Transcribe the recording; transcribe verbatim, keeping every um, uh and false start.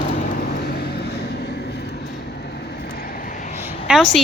L C.